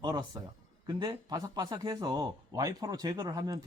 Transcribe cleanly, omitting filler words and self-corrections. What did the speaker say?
얼었어요. 근데 바삭바삭해서 와이퍼로 제거를 하면.